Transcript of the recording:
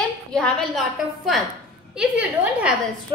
You have a lot of fun. If you don't have a straw,